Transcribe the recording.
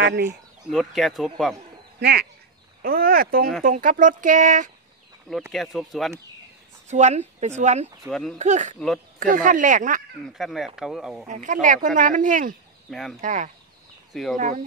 อันนี้ รถแก่ศพพร้อม เนี่ย เออ ตรงกับรถแก่ รถแก่ศพสวน สวน ไปสวน สวน คือ รถ คือคันแรกเนาะ คันแรกเขาเอา คันแรกเพิ่นว่ามันเฮง แม่น ค่ะ ซื้อเอารถ